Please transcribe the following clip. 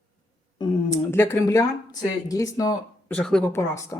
Для Кремля це дійсно жахлива поразка.